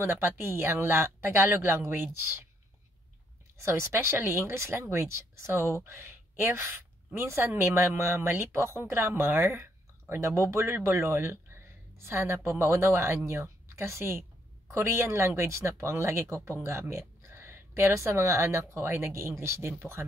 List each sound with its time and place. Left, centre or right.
0.0 s speech: right
3.5 s a woman's voice: right